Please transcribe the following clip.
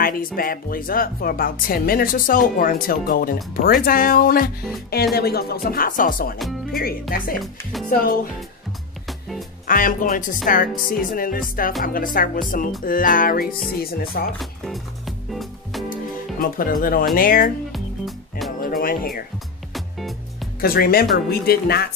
These bad boys up for about 10 minutes or so, or until golden brown, and then we gonna throw some hot sauce on it. Period. That's it. So I am going to start seasoning this stuff. I'm gonna start with some Lawry's seasoning salt. I'm gonna put a little in there and a little in here. Because remember, we did not